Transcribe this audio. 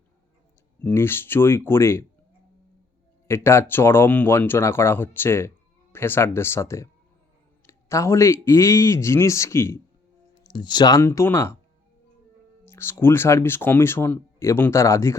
নিশ্চয়ই করে এটা চরম বঞ্চনা করা হচ্ছে ফ্রেশারদের সাথে। তাহলে এই জিনিস কি জানতো না school service commission এবং তার আধিকারিক?